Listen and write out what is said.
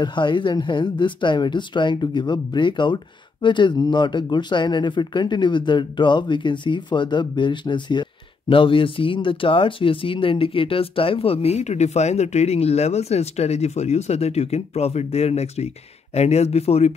Highs, and hence this time it is trying to give a breakout, which is not a good sign. And if it continue with the drop, we can see further bearishness here. Now we have seen the charts, we have seen the indicators. Time for me to define the trading levels and strategy for you so that you can profit there next week. And yes, before we